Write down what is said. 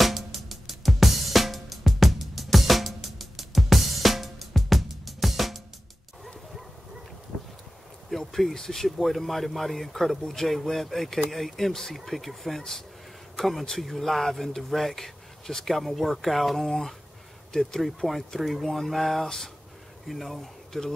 Yo, peace. It's your boy, the Mighty Mighty Incredible J Webb, aka MC Picket Fence, coming to you live and direct. Just got my workout on. Did 3.31 miles. You know, did a